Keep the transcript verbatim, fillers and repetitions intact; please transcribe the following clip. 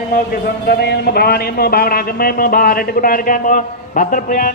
సంతనయమ భవానీమో భావనాగమయమో భారటి కుటారికామో భద్రప్రియా.